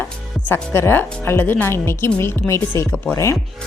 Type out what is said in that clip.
சர்க்கரை அல்லது நான் இன்றைக்கி மில்க் மேடு சேர்க்க போகிறேன்.